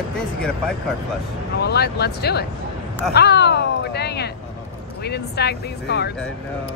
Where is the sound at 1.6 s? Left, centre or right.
Left.